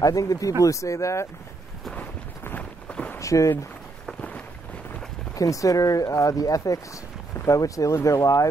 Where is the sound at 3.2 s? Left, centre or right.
Left.